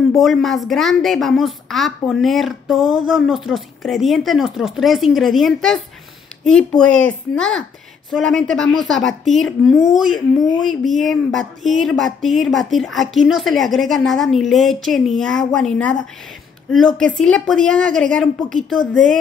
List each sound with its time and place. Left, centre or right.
0.2 s a woman's voice: centre